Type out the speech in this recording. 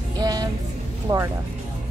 In Florida.